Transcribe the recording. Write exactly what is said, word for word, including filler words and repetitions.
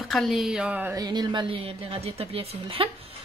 بقى لي يعني الماء اللي اللي غادي يطيب ليا فيه اللحم.